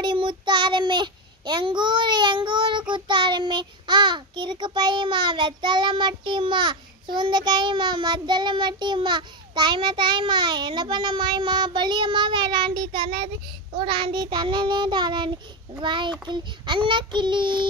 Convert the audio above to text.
முத்தாரமே எங்கூரு எங்கூரு குத்தாரமே. கிறுக்கு பையமா வெத்தலை மட்டிமா சூந்த கைமா மத்தல மட்டிமா தாய்மா தாய்மா என்ன பண்ண மாய்மா பலியம்மா வேறாண்டி தன்னது கூடாண்டி தன்னனே தாராண்டி வாய்க்கிளி அண்ணா கிளி.